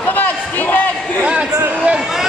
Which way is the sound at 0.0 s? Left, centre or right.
Left.